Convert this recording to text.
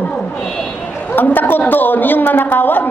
Ang takot doon, yung nanakawan.